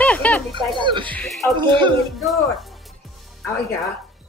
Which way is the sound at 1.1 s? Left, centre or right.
Centre.